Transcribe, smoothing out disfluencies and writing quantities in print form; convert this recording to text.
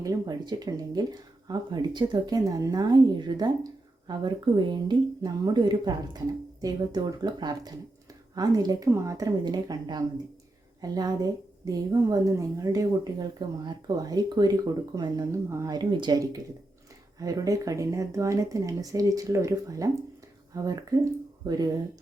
പഠിച്ചിട്ടുണ്ടെങ്കിൽ ആ പഠിച്ചതൊക്കെ നന്നായി എഴുതാൻ അവർക്ക് വേണ്ടി നമ്മുടെ ഒരു പ്രാർത്ഥന, ദൈവത്തോടുള്ള പ്രാർത്ഥന, ആ നിലയ്ക്ക് മാത്രം ഇതിനെ കണ്ടാൽ മതി. അല്ലാതെ ദൈവം വന്ന് നിങ്ങളുടെ കുട്ടികൾക്ക് മാർക്ക് വാരിക്കോരി കൊടുക്കുമെന്നൊന്നും ആരും വിചാരിക്കരുത്. അവരുടെ കഠിനാധ്വാനത്തിനനുസരിച്ചുള്ള ഒരു ഫലം അവർക്ക് ഒരു.